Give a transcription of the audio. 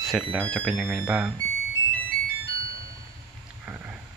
เสร็จแล้วจะเป็นยังไงบ้าง